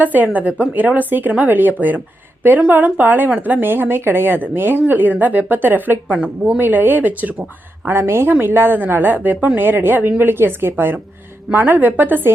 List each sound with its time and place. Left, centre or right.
0.0 s speech: right
6.1 s a woman's voice: centre
6.6 s speech: right
7.9 s speech: right